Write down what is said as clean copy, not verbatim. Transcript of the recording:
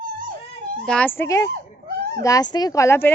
গাছ থেকে কলা পেড়ে।